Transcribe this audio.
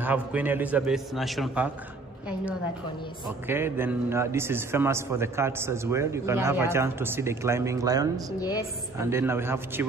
Have Queen Elizabeth National Park. I know that one, yes. Okay, then this is famous for the cats as well. You can have a chance to see the climbing lions. Yes. And then we have Chivo.